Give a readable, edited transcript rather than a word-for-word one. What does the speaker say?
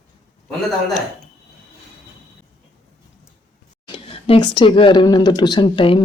ಒಂದ ತಂದ. ನೆಕ್ಸ್ಟ್ ಈಗ ಅರವಿಂದ ಟ್ಯೂಷನ್ ಟೈಮ್.